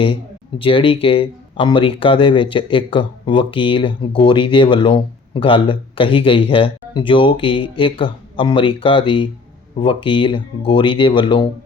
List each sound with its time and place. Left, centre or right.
0.6 s speech: left